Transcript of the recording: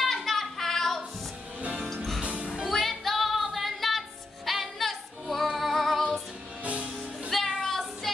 Nut house with all the nuts and the squirrels. They're all